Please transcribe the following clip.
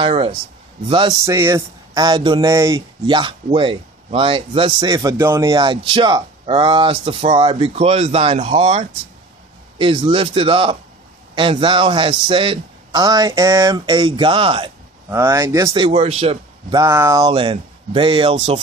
Cyrus, thus saith Adonai Yahweh, right? Thus saith Adonijah Rastafari, because thine heart is lifted up, and thou hast said, I am a God. All right, yes, they worship Baal and Baal, so